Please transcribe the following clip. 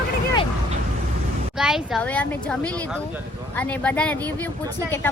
Guys, હવે અમે જમી લીધું અને બધાને રિવ્યુ પૂછી કે.